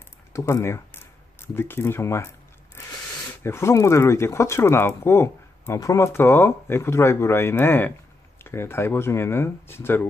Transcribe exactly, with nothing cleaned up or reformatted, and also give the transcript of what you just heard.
똑같네요. 느낌이 정말. 네, 후속 모델로 이게 쿼츠로 나왔고, 어, 프로마스터 에코드라이브 라인의 그 다이버 중에는 진짜로.